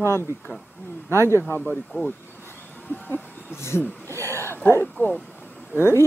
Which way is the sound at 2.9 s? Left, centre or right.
Left.